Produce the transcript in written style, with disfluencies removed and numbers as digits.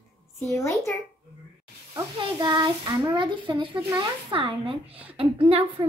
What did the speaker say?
See you later. Okay guys, I'm already finished with my assignment, and now for